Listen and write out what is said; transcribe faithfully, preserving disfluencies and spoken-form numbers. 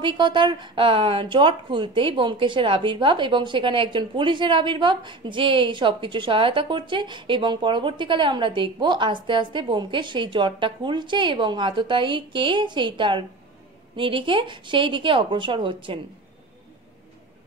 অস্বাভাবিকতার জট খুলতেই ব্যোমকেশের আবির্ভাব এবং সেখানে একজন পুলিশের আবির্ভাব, যে এই সব কিছু সহায়তা করছে। এবং পরবর্তীকালে আমরা দেখব আস্তে আস্তে ব্যোমকেশ সেই জটটা খুলছে এবং আততায়ী কে সেইটার নিরিখে সেই দিকে অগ্রসর হচ্ছেন।